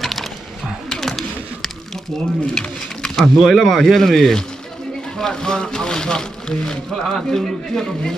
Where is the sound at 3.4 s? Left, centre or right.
Centre.